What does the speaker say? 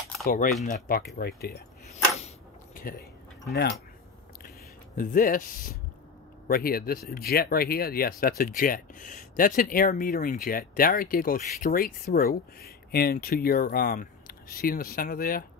Go right in that bucket right there. Okay, now, this right here, this jet right here, yes, that's a jet. That's an air metering jet. That right there goes straight through into your, see in the center there?